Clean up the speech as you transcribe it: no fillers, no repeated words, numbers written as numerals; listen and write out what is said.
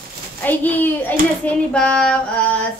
ꯑꯩꯅ ꯁꯦꯠꯂꯤꯕ।